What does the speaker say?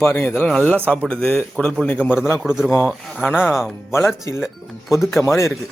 பாருங்க, இதெல்லாம் நல்லா சாப்பிடுது. குடல் புழு நீக்க மருந்தெல்லாம் கொடுத்துருக்கோம். ஆனால் வளர்ச்சி இல்லை, பொதுக்க மாதிரி இருக்குது.